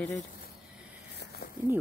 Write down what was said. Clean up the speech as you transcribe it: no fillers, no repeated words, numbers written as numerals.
Anyway.